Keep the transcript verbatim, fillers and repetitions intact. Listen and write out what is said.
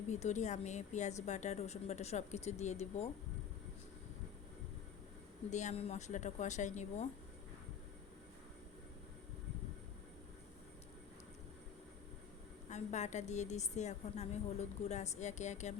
ভিতরেই আমি পেঁয়াজ বাটা, রসুন বাটা সব কিছু দিয়ে দিব। দিয়ে আমি মশলাটা কষাই নিব। আমি বাটা দিয়ে দিচ্ছি। এখন আমি হলুদ গুঁড়া একে একে আমি।